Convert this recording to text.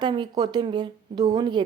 आता मी कोथिंबीर धुवून घेते.